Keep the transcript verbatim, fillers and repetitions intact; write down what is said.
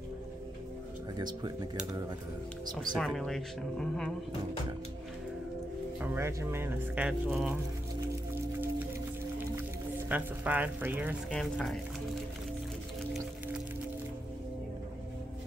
I guess putting together like a specific a formulation. Mm-hmm. Okay. A regimen, a schedule specified for your skin type.